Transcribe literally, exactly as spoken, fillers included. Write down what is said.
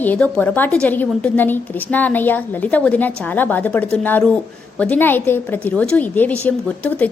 ఏదో పొరపాటు జరిగి ఉంటుందని కృష్ణ అన్నయ్య, లలిత వదిన చాలా బాధపడుతున్నారు. వదిన అయితే ప్రతిరోజు ఇదే విషయం గుర్తుకు.